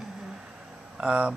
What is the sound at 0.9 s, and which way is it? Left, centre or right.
Speech, right.